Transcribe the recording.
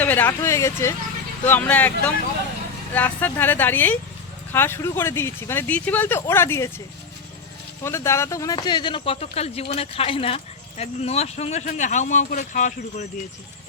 তবে রাত হয়ে গেছে, তো আমরা একদম রাস্তার ধারে দাঁড়িয়েই খাওয়া শুরু করে দিয়েছি। মানে দিয়েছি বলতে ওরা দিয়েছে। তোমাদের দাদা তো মনে হচ্ছে যেন কতকাল জীবনে খায় না, একদম নেওয়ার সঙ্গে সঙ্গে হাউমাউ করে খাওয়া শুরু করে দিয়েছে।